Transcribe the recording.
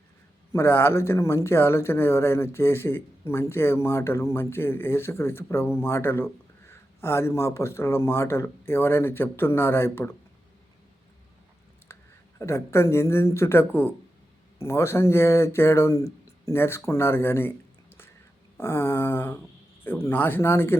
మరి ఆలోచన, మంచి ఆలోచన ఎవరైనా చేసి మంచి మాటలు, మంచి యేసుక్రీస్తు ప్రభు మాటలు, ఆది మా అపొస్తలుల మాటలు ఎవరైనా చెప్తున్నారా? ఇప్పుడు రక్తం చిందించుటకు మోసం చేయడం నేర్చుకున్నారు కానీ నాశనానికి.